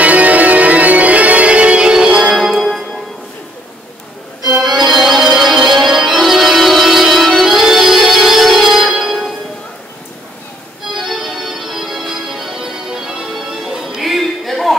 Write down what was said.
Por mil demonios.